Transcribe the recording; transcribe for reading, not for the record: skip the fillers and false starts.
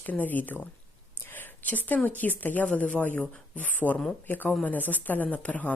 На відео. Частину тіста я виливаю в форму, яка у мене застелена пергаментом.